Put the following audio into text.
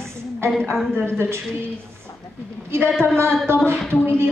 And under the trees. إذا طمحت.